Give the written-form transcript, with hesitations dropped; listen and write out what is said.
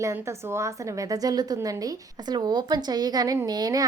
ఇల్లంతా సువాసన వెదజల్లుతుందండి. అసలు ఓపెన్ చేయగానే నేనే